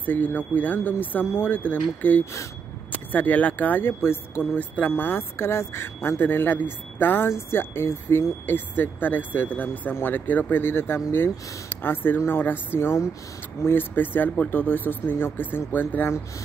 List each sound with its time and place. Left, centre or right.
0.0 s speech: left